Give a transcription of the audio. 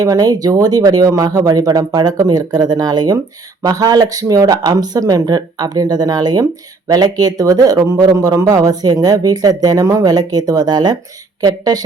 இறைவனை ஜோதி வடிவமாக வழிபடும் பழக்கம் இருக்கிறதுனாலையும் மகாலட்சுமியோட அம்சம் அப்படின்றதுனாலையும் விளக்கேற்றுவது ரொம்ப ரொம்ப ரொம்ப அவசியங்க. வீட்டில் தினமும் விளக்கேற்றுவதால் கெட்ட